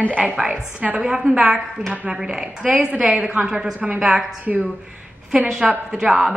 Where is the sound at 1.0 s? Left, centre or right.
Centre.